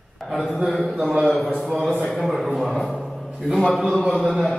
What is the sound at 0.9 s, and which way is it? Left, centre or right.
Speech, centre.